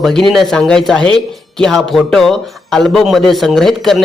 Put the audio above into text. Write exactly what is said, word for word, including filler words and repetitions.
भगिनींना सांगायचं आहे की हा फोटो अल्बममध्ये संग्रहित करण्या.